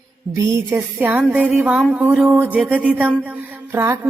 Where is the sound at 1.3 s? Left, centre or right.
Centre.